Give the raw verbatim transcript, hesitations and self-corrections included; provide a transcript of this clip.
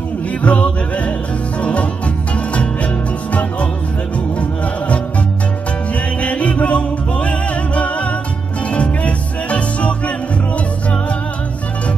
Un libro de versos en tus manos de luna, y en el libro un poema que se deshoja en rosas.